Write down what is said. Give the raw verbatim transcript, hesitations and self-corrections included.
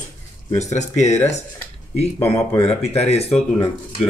Nuestras piedras y vamos a poner a pitar esto durante, durante